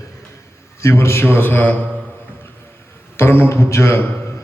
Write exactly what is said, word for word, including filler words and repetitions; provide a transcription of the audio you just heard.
ಈ ವರ್ಷವೂ ಸಹ ಪರಮ ಪೂಜ್ಯ.